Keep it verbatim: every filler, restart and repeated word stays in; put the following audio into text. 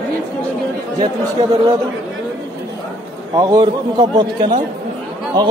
Жетимишке бербедим. Ак өрүктүн капоту экен, а? Ак.